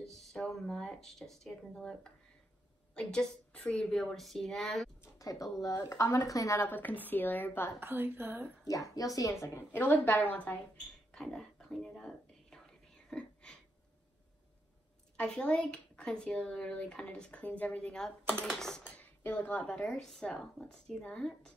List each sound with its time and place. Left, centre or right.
0.1 s speech: centre
4.0 s speech: centre
5.2 s speech: left
5.8 s speech: left
6.1 s speech: left
6.7 s a woman's voice: left
7.8 s a woman's voice: right
8.6 s speech: left
9.4 s a woman's voice: left
11.1 s whispering: centre
15.1 s speech: centre
18.9 s speech: left
19.9 s speech: centre